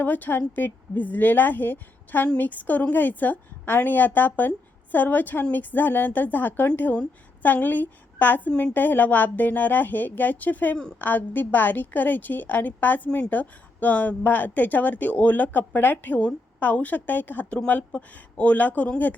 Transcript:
सर्व छान पीठ भिजलेलं आहे, छान मिक्स करून घ्यायचं. आणि आता आपण सर्व छान मिक्स झाल्यानंतर झाकण ठेवून चांगली 5 मिनटं ह्याला वाफ देणार आहे. गॅसची फ्लेम अगदी बारीक करायची आणि 5 मिनटं त्याच्यावरती ओलं कपडा ठेवून पाहू शकता, एक हातरुमाल ओला करून घेतला.